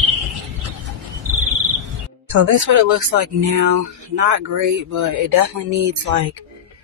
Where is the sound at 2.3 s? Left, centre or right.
Right.